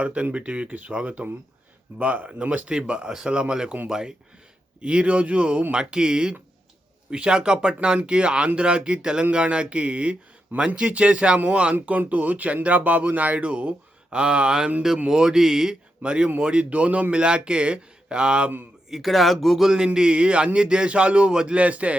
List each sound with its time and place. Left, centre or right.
0.0 s a man's voice: right; by 15.7 s centre
16.0 s a man's voice: right
17.2 s a man's voice: right
18.9 s speech: centre
19.7 s a man's voice: centre; by 21.9 s right